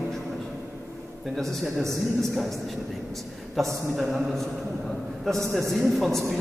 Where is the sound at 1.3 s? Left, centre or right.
Centre.